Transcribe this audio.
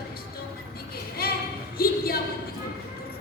Kristo andikehr, yitya.